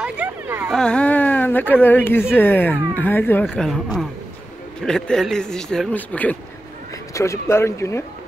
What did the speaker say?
Aha, ne kadar güzel. Haydi bakalım. Evet değerli izleyicilerimiz, bugün çocukların günü.